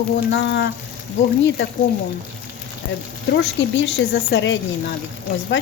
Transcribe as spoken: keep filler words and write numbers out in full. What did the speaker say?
На вогні такому, трошки більше за середній навіть. Ось, бачите.